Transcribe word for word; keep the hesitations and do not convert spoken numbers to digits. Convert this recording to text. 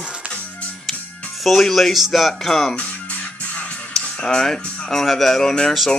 fully laced dot com. Alright, I don't have that on there, so.